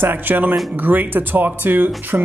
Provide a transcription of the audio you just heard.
Gentlemen, great to talk to.